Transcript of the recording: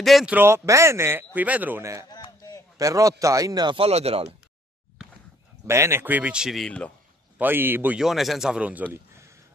Dentro, bene, qui Petrone. Perrotta in fallo laterale. Bene qui Piccirillo. Poi Buglione senza fronzoli.